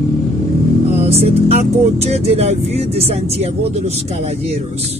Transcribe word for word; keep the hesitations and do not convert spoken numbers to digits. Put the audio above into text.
Euh, c'est à côté de la ville de Santiago de los Caballeros.